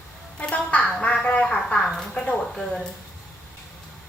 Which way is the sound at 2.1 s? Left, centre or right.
Left.